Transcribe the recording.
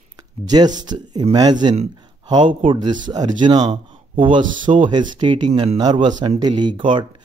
Just imagine how could this Arjuna, who was so hesitating and nervous until he got